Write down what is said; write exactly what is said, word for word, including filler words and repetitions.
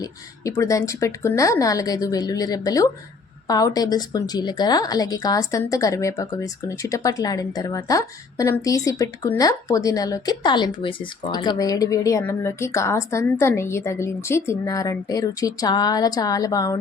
ఇప్పుడు దంచి పెట్టుకున్న నాలుగైదు వెల్లుల్లి రెబ్బలు, పావు టేబుల్ స్పూన్ జీలకర్ర, అలాగే కాస్తంత కరివేపాకు వేసుకుని చిటపట్లాడిన తర్వాత మనం తీసి పెట్టుకున్న పుదీనాలోకి తాలింపు వేసేసుకోవాలి. ఇక వేడి వేడి అన్నంలోకి కాస్తంత నెయ్యి తగిలించి తిన్నారంటే రుచి చాలా చాలా బాగుంటుంది.